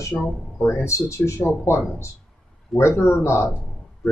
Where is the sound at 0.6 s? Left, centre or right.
Left.